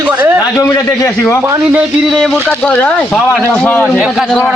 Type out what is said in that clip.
না, জমিটা দেখে আসি গো। পানি নেই, বিড়ি নেই, এমন কাজ করা যায়? সব আছে গো, সব আছে। কাজ করবো।